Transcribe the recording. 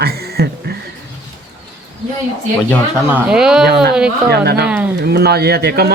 Ua yog sab no. Li ko na. No yog tias koj muab.